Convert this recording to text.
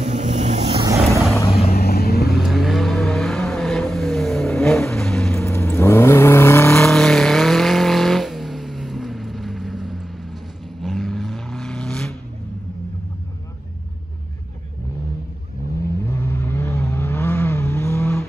(no speech)